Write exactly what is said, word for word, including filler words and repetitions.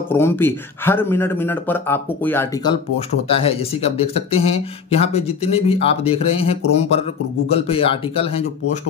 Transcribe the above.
Chrome पे हर minute minute पर आपको कोई आर्टिकल पोस्ट होता है। जैसे कि आप देख सकते हैं यहाँ पे जितने भी आप देख रहे हैं क्रोम पर, गूगल पे आर्टिकल हैं जो पोस्ट।